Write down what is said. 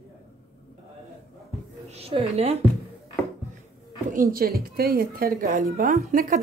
Şöyle bu incelikte yeter galiba. Ne kadar?